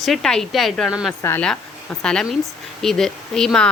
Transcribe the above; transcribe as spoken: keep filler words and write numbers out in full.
ടൈറ്റായിട്ട് വേണം മസാല. മസാല മീൻസ് ഇത് ഈ മാ.